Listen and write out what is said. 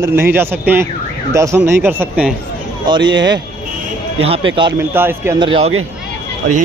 अंदर नहीं जा सकते हैं, दर्शन नहीं कर सकते हैं। और ये है यहाँ पे कार्ड मिलता है, इसके अंदर जाओगे और यहीं।